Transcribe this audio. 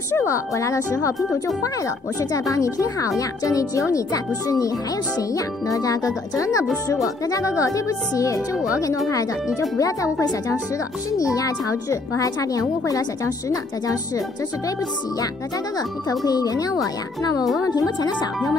是我，我来的时候拼图就坏了，我是在帮你拼好呀。这里只有你在，不是你还有谁呀？哪吒哥哥，真的不是我，哪吒哥哥，对不起，是我给弄坏的，你就不要再误会小僵尸了。是你呀，乔治，我还差点误会了小僵尸呢。小僵尸，真是对不起呀。哪吒哥哥，你可不可以原谅我呀？那我问问屏幕前的小朋友们。